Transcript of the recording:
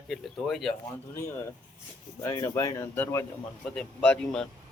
એટલે ધોઈ જાય, વાંધો નહીં આવે. બાયણા બાયણા દરવાજામાં બધે બારીમાં.